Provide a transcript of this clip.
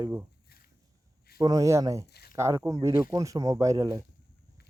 কোনো ইয়া নাই, কার কোন ভিডিও কোন সময় ভাইরাল হয়।